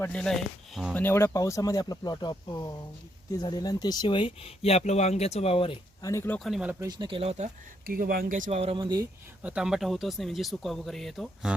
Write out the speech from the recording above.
पडलेला आहे, पण एवढ्या पावसामध्ये आपला प्लॉट ते झालेला. आणि त्याशिवाय हे आपलं वांग्याचं वावर आहे. अनेक लोकांनी मला प्रश्न केला होता की वांग्याच्या वावरामध्ये तांबाटा होतच नाही, म्हणजे सुका वगैरे येतो.